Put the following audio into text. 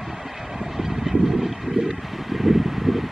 (no speech)